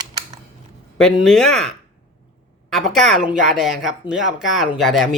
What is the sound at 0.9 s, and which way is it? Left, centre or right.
Speech, centre.